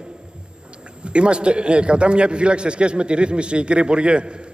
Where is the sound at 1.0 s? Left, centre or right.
Right.